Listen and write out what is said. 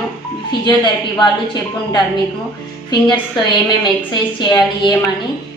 Physiotherapy వాళ్ళు చెప్పుంటారు మీకు ఫింగర్స్తో ఏమేమి ఎక్సర్సైజ్ చేయాలి ఏమని.